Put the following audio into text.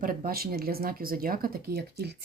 Передбачення для знаків зодіака, такі як тільці.